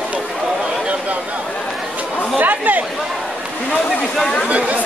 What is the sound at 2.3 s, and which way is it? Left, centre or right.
Speech, right.